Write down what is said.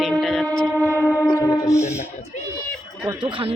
ট্রেনটা যাচ্ছে। কতখানি।